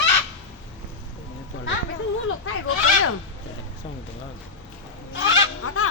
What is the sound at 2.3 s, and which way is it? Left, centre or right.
Goat, left.